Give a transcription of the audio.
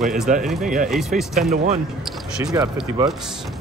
Wait, is that anything? Yeah, ace face 10 to 1. She's got 50 bucks.